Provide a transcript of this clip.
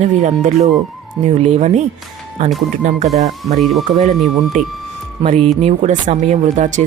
వీళ్ళందరిలో నీవు లేవని అనుకుంటున్నాం కదా. మరి ఒకవేళ నీవు ఉంటే మరి నీవు కూడా సమయం వృధా.